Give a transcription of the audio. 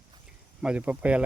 બાજુ પપૈયા.